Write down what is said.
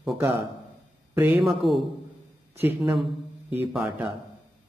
ఒక ప్రేమకు చిహ్నం ఈ పాట.